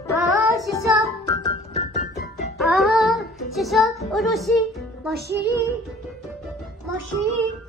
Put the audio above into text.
Ah, c'est ça. Ah, c'est ça, aussi. Ma chérie. Ma chérie.